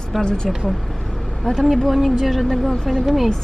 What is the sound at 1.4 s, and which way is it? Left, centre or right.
Speech, centre.